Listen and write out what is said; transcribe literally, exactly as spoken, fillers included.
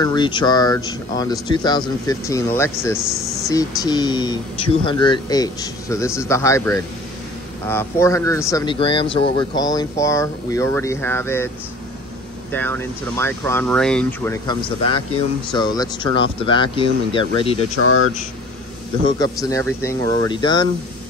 Recharge on this two thousand fifteen Lexus C T two hundred H. So this is the hybrid. Uh, four hundred seventy grams are what we're calling for. We already have it down into the micron range when it comes to vacuum. So let's turn off the vacuum and get ready to charge. The hookups and everything were already done.